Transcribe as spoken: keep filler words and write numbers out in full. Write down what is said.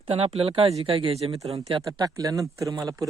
त्यांना आपल्याला काळजी काय घ्यायची मित्रांनो, ते आता टाकल्यानंतर मला परत.